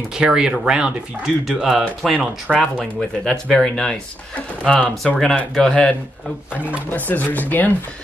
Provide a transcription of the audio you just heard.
Carry it around if you do plan on traveling with it. That's very nice. So we're gonna go ahead and, oh, I need my scissors again.